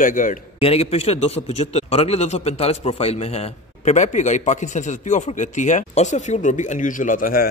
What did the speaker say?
Staggered, यानी कि पिछले 275 और अगले 245 प्रोफाइल में है। फिर बैक पे गाड़ी पार्किंग सेंसर्स भी ऑफर करती है और इसका फ्यूल डोर भी अनयूजुअल आता है।